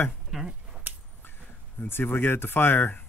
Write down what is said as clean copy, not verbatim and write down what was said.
All right. And see if we get it to fire.